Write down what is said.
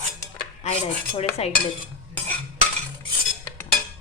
आहेत आहेत, थोडे साईडले.